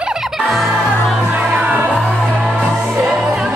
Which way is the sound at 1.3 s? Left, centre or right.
Right.